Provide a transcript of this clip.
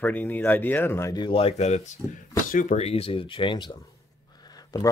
Pretty neat idea, and I do like that it's super easy to change them. The